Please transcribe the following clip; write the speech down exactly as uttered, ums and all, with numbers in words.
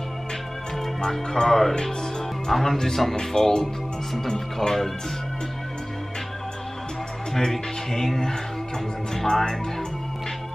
My cards. I'm gonna do something to fold. Something with cards. Maybe king comes into mind.